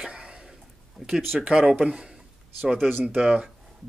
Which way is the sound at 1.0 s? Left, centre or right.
Centre.